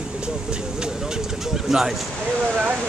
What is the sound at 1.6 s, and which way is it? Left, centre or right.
Speech, centre.